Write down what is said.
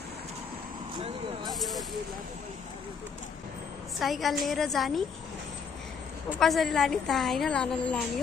Cycle लिएर जाने, कसरी लाने थाहा छैन, लानलाई लाने।